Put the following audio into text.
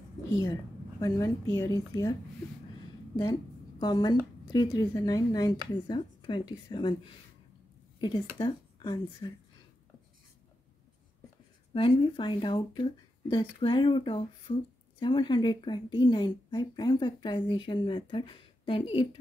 here. 1 1 pair is here. Then common 3 3 is 9, 9 3 is 27. It is the answer. When we find out the square root of 729 by prime factorization method, then it